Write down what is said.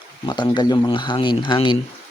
Matanggal yung mga hangin-hangin.